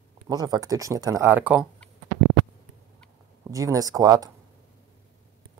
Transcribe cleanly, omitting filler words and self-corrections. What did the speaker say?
Może faktycznie ten Arko? Dziwny skład.